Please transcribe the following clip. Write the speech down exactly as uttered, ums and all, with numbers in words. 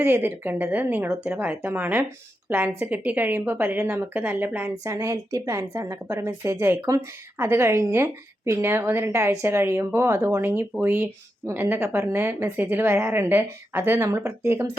ചെയ്തെടുക്കേണ്ടത് നിങ്ങളുടെ ഉത്തരവാദിത്തമാണ്. പ്ലാന്റ്സ് കിട്ടിക്കഴിയുമ്പോൾ പലരും നമുക്ക് നല്ല പ്ലാന്റ്സാണ്, ഹെൽത്തി പ്ലാന്റ്സ് ആണെന്നൊക്കെ പറഞ്ഞ് മെസ്സേജ് അയക്കും. അത് കഴിഞ്ഞ് പിന്നെ ഒന്ന് രണ്ടാഴ്ച കഴിയുമ്പോൾ അത് ഉണങ്ങിപ്പോയി എന്നൊക്കെ പറഞ്ഞ് മെസ്സേജിൽ വരാറുണ്ട്. അത് നമ്മൾ പ്രത്യേകം.